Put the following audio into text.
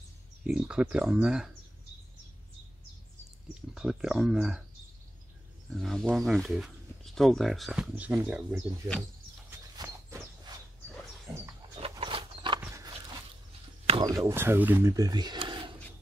You can clip it on there. You can clip it on there. And what I'm going to do, just hold there a second, I'm just going to get a rig and show. Got a little toad in my bivvy.